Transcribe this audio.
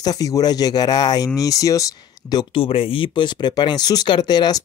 Esta figura llegará a inicios de octubre y pues preparen sus carteras.